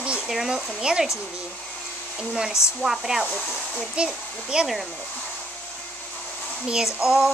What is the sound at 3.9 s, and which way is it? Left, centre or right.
Speech, centre.